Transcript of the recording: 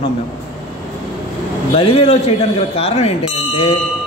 మేము బలివేలో చేయడానికి గల కారణం ఏంటంటే,